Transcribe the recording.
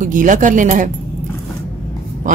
गीला कर लेना है।